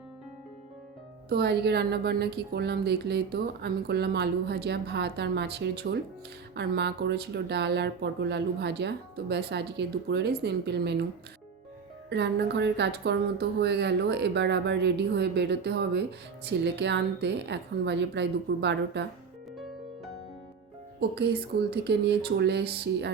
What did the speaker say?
তো আজকে রান্নাবান্না কী করলাম দেখলেই তো, আমি করলাম আলু ভাজা, ভাত আর মাছের ঝোল, আর মা করেছিল ডাল আর পটল আলু ভাজা। তো ব্যাস আজকে দুপুরের এই সিম্পল মেনু। রান্নাঘরের কাজকর্ম তো হয়ে গেল, এবার আবার রেডি হয়ে বেরোতে হবে ছেলেকে আনতে। এখন বাজে প্রায় দুপুর 12টা। ওকে স্কুল থেকে নিয়ে চলে এসেছি। আর